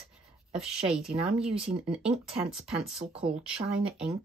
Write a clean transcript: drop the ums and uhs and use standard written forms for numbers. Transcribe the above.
Of shading. I'm using an Inktense pencil called China Ink.